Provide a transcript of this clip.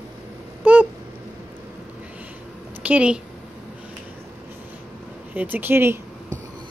Boop. It's a kitty. It's a kitty.